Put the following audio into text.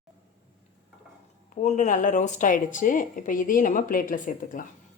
பூண்டு நல்லா ரோஸ்ட் ஆகிடுச்சு. இப்போ இதையும் நம்ம பிளேட்டில் சேர்த்துக்கலாம்.